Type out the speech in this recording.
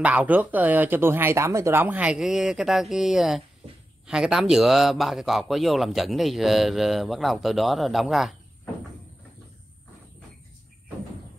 Bào trước cho tôi 2 tấm, tôi đóng hai cái tấm dựa ba cái cọp có vô làm chuẩn đi, rồi bắt đầu từ đó rồi đóng ra.